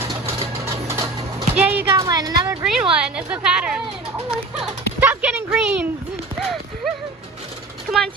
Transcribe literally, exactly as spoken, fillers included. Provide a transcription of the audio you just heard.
Yeah, you got one. Another green one. It's a pattern. Oh my god. Stop getting greens. Come on.